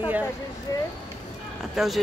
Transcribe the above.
Até o GG. Até o